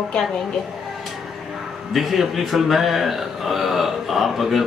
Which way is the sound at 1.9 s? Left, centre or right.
Centre.